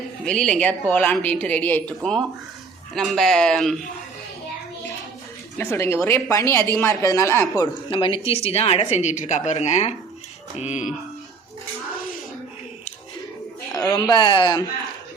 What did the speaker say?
வெளியில் எங்கேயாவது போகலாம் அப்படின்ட்டு ரெடி ஆகிட்ருக்கோம். நம்ம என்ன சொல்கிறீங்க, ஒரே பனி அதிகமாக இருக்கிறதுனால போடு. நம்ம நித்திஸ்ரீ தான் அடை செஞ்சுக்கிட்டு இருக்கா பாருங்க. ரொம்ப.